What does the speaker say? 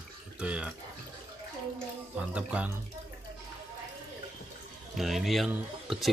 Itu ya. Mantap kan? Nah, ini yang kecil.